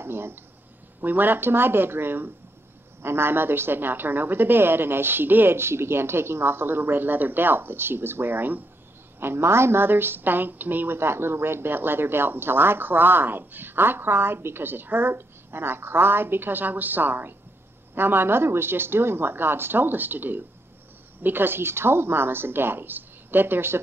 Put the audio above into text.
Meant. We went up to my bedroom, and my mother said, "Now turn over the bed." And as she did, she began taking off the little red leather belt that she was wearing. And my mother spanked me with that little red leather belt until I cried. I cried because it hurt, and I cried because I was sorry. Now, my mother was just doing what God's told us to do, because He's told mamas and daddies that they're supposed